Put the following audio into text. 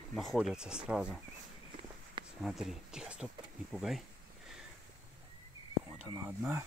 Находятся сразу. Смотри. Тихо, стоп, не пугай. Вот она одна.